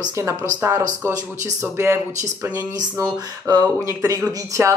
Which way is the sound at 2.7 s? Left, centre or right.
Right.